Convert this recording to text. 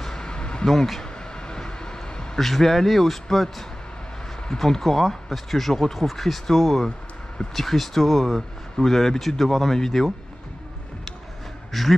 Donc, je vais aller au spot du pont de Cora parce que je retrouve Christo, le petit Christo que vous avez l'habitude de voir dans mes vidéos. Je lui